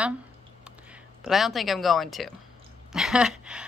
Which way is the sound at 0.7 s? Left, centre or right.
Centre.